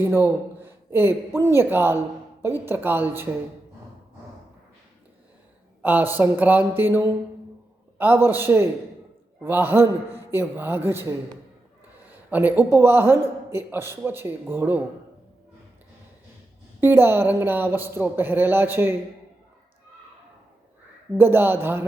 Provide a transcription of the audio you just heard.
મહિનો એ પુણ્યકાલ, પવિત્ર કાલ છે. આ સંક્રાંતિનું આ વર્ષે વાહન એ વાઘ છે અને ઉપવાહન એ અશ્વ છે, ઘોડો. પીળા રંગના વસ્ત્રો પહેરેલા છે, ગદા ધારણ.